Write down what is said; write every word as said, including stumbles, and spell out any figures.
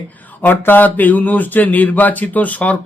অর্থাৎ ইউনূস যে নির্বাচিত সরকার।